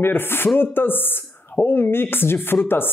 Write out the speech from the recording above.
Comer frutas ou um mix de frutas.